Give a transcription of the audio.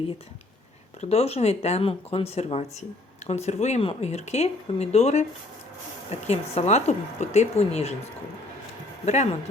Привіт! Продовжуємо тему консервації. Консервуємо огірки, помідори таким салатом по типу ніжинського. Беремо.